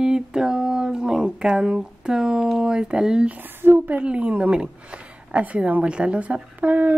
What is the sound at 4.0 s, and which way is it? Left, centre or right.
A woman's voice, centre.